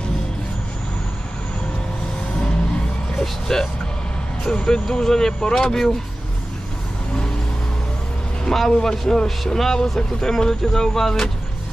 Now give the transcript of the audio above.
Jeszcze zbyt dużo nie porobił. Mały właśnie rozsianowóz, jak tutaj możecie zauważyć.